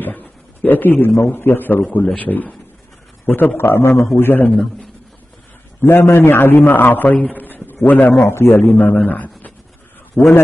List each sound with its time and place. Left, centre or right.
0.6 s a man's voice: left
2.1 s a man's voice: left
5.8 s a man's voice: left
6.7 s a man's voice: left
7.4 s a sound: left
8.2 s a man's voice: left
8.6 s speech: left
10.2 s a man's voice: centre